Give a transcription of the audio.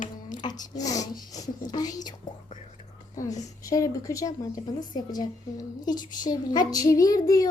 Aç. Ver. Ay, çok korkuyorum. Tamam. Şöyle bükeceğim mi acaba? Nasıl yapacaktım? Hiçbir şey bilmiyorum. Ha, çevir diyor.